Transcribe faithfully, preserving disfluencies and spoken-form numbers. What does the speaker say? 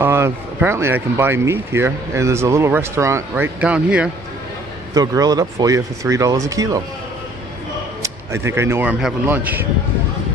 Uh, apparently I can buy meat here, and there's a little restaurant right down here. They'll grill it up for you for three dollars a kilo. I think I know where I'm having lunch.